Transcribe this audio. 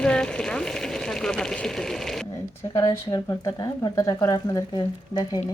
রাখছিলাম শাকগুলো ভাতে সিদ্ধ দিয়ে। আচ্ছা, কালাই শাকের ভর্তাটা করা আপনাদেরকে দেখাইনি।